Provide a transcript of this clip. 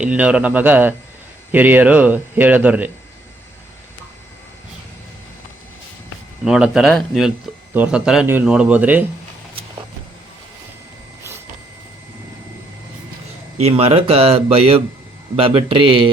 ಇಲ್ಲಿನವರು ನಮಗ ಹಿರಿಯರು ಹೇಳಿದ್ರಿ. ನೋಡತ್ತಾರ ನೀವು, ತೋರ್ಸತ್ತಾರ, ನೀವು ನೋಡ್ಬೋದ್ರಿ. ಈ ಮರಕ್ಕ ಬಯೋ ಬ್ಯಾಬಿಟ್ರಿ.